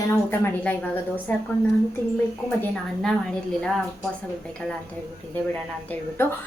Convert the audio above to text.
ಊಟ ಮಾಡಿಲ್ಲ, ಇವಾಗ ದೋಸೆ ಹಾಕ್ಕೊಂಡು ನಾನು ತಿನ್ನಬೇಕು. ಮಧ್ಯಾಹ್ನ ಅನ್ನ ಮಾಡಿರಲಿಲ್ಲ, ಉಪವಾಸ ಬಿಡಬೇಕಲ್ಲ ಅಂತ ಹೇಳ್ಬಿಟ್ಟು ಇದೇ ಬಿಡೋಣ ಅಂತ ಹೇಳ್ಬಿಟ್ಟು.